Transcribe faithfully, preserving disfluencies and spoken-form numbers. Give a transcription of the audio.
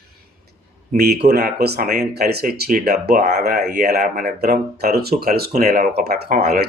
మీకు నాకు సమయం కలిసి వచ్చి డబ్బు ఆదా అయ్యేలా మనిద్దరం తరచూ కలుసుకునేలా ఒక పథకం ఆలోచించాం.